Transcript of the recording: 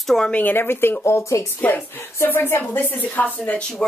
Storming and everything all takes place. So, for example, this is a costume that she wore.